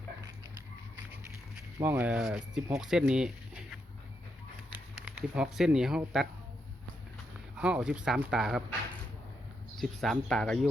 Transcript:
มอง16 เส้นนี้ 16 เส้นนี้เขาตัด เขาเอา13 ตาครับ 13 ตาก็อยู่